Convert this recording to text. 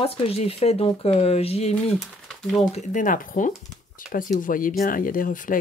Moi, ce que j'ai fait, donc, j'y ai mis donc des napperons. Je ne sais pas si vous voyez bien, il y a des reflets,